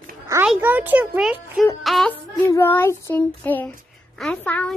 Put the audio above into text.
I go to Richard S. Center. I found.